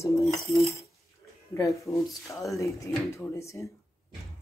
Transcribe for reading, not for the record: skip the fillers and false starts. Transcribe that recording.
तो मैं इसमें ड्राई फ्रूट्स डाल देती हूँ थोड़े से।